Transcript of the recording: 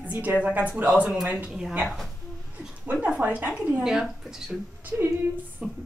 Sieht ja ganz gut aus im Moment. Ja. Wundervoll, ich danke dir. Ja, bitteschön. Tschüss.